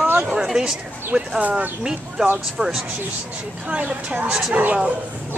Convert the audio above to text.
Or at least with meat dogs first. She kind of tends to.